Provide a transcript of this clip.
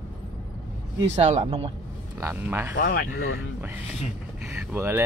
Như sao lạnh không anh? Lạnh mà. Quá lạnh luôn. Vừa lên.